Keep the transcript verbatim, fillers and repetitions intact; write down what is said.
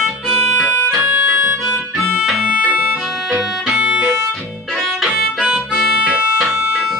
(no speech)